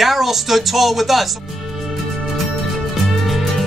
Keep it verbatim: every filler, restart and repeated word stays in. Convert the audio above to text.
Daryl stood tall with us.